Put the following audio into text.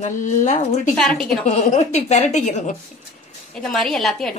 நல்லா உருட்டி பெரட்டிக்கணும். உருட்டி பெரட்டிக்கணும். இந்த மாதிரி எல்லாத்தையும்.